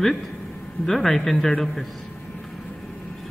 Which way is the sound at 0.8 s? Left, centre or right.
Centre.